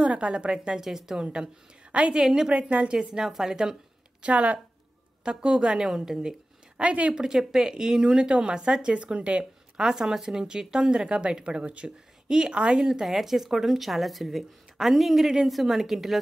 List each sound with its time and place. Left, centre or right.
0.0 s a woman's voice: right
0.7 s speech: centre
1.2 s a woman's voice: right
2.1 s speech: centre
2.5 s speech: right
2.9 s speech: centre
4.2 s speech: right
5.2 s a woman's voice: right
6.8 s speech: right
7.1 s a woman's voice: centre
8.9 s speech: right
9.4 s speech: centre
11.1 s a woman's voice: right
13.0 s a woman's voice: centre